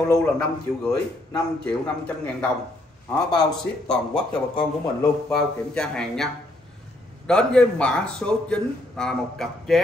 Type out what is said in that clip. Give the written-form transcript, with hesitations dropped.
Lưu là 5,5 triệu, 5.500.000 đồng. Đó, bao ship toàn quốc cho bà con của mình luôn, bao kiểm tra hàng nha. Đến với mã số 9 là một cặp chén.